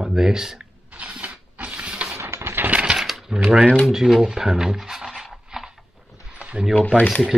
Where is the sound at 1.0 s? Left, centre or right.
Right.